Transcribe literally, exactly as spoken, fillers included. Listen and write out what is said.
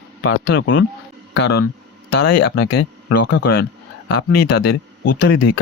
প্রার্থনা করুন, কারণ তারাই আপনাকে রক্ষা করেন। আপনি তাদের উত্তরাধিকার।